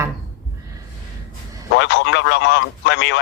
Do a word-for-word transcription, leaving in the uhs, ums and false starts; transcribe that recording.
หวยผมรับรองว่าไม่มีวัน